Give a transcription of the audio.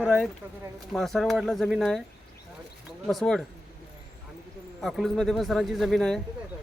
आहेत. मासाळवाडला जमीन आहे, म्हसवड अकलूजमध्ये पण सरांची जमीन आहे.